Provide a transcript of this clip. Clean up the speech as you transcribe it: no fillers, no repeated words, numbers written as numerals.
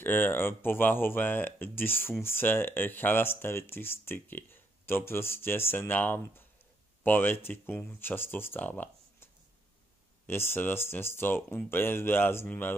Povahové dysfunkce charakteristiky. To prostě se nám, politikům, často stává. Že se vlastně z toho úplně zblázníme.